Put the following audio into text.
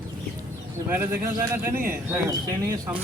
এই বাইরে যেখানে যায় না ট্রেনিং এ, ট্রেনিং এর সামনে।